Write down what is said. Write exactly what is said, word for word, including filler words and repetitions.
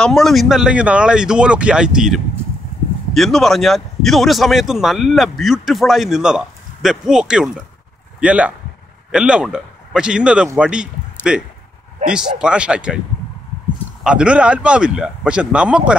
നമ്മളും ഇന്നല്ലെങ്കിൽ നാളെ ഇതുപോലൊക്കെ ആയിത്തീരും എന്ന് പറഞ്ഞാൽ ഇത് ഒരു സമയത്ത് നല്ല ബ്യൂട്ടിഫുള്ളായി നിന്നതാ. ദേ പൂവൊക്കെ ഉണ്ട്, ഇല എല്ലാം ഉണ്ട്. പക്ഷെ ഇന്നത് വടി ദേ ഈ ട്രാഷായി കഴിഞ്ഞു. അതിനൊരു ആത്മാവില്ല. പക്ഷെ നമുക്കൊരു.